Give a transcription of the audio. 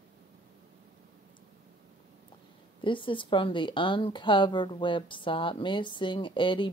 This is from the Uncovered website, Missing Eddie